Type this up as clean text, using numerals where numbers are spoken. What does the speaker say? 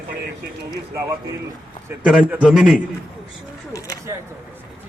124 गावातील शेतकऱ्यांच्या जमिनी.